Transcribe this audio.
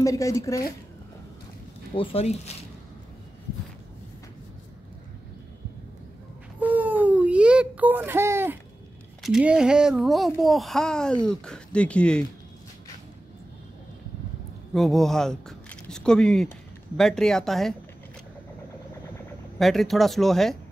America ही दिख रहे हैं। ओ सॉरी, ओ ये कौन है? ये है रोबो हल्क। देखिए रोबो हल्क, इसको भी बैटरी आता है, बैटरी थोड़ा स्लो है।